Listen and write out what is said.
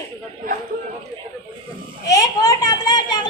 एक वोट आपल्या.